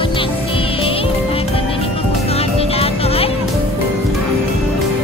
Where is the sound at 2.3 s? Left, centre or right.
Centre.